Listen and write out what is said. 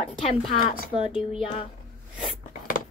10 parts though, do ya?